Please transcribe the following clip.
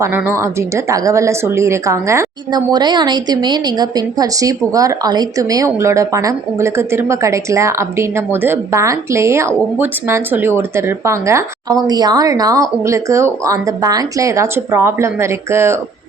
பண்ணணும் அப்படின்ற தகவலை சொல்லியிருக்காங்க. இந்த முறை அனைத்துமே நீங்கள் பின்பற்றி புகார் அனைத்துமே உங்களோட பணம் உங்களுக்கு திரும்ப கிடைக்கல அப்படின்னும் போது பேங்க்லேயே ஒம்புட்ஸ்மேன் சொல்லி ஒருத்தர் இருப்பாங்க. அவங்க யாருன்னா உங்களுக்கு அந்த பேங்க்கில் ஏதாச்சும் ப்ராப்ளம் இருக்குது,